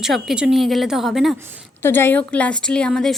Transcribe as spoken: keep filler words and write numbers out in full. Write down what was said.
সব কিছু নিয়ে গেলে তো হবে না। তো যাই হোক, লাস্টলি আমাদের।